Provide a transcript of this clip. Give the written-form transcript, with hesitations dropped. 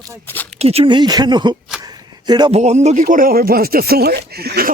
কিছু নেই কেন? এটা বন্ধ কি করে হবে 5টার সময়?